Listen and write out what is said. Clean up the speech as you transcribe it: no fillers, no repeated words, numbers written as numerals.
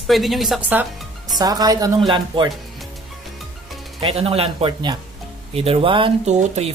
Pwede nyo isaksak sa kahit anong LAN port. Kahit anong LAN port niya. Either 1, 2, 3,